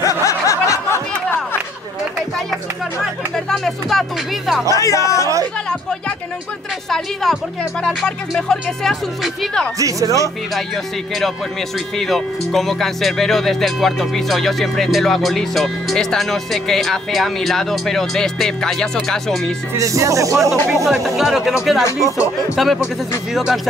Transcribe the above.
Buena movida. Que te calles, subnormal, que en verdad me suda tu vida. Me suda la polla que no encuentres salida, porque para el parque es mejor que seas un suicida. Díselo. Suicida, y yo si quiero, pues me suicido. Como Canserbero desde el cuarto piso, yo siempre te lo hago liso. Esta no sé qué hace a mi lado, pero de este payaso caso omiso. Si decías del cuarto piso, está claro que no queda liso. ¿Sabes por qué se suicidó Canserbero?